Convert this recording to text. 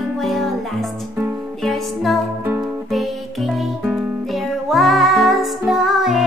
Will last. There's no beginning, there was no.